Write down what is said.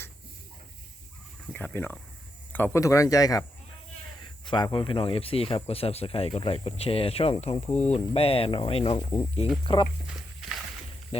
ครับพี่น้อง ขอบคุณทุกกำลังใจครับ ฝากพ่อแม่พี่น้อง FC ครับ กด Subscribe กดไลค์กดแชร์ช่องทองพูนแบ้น้อยน้องอุ๋งอิงครับ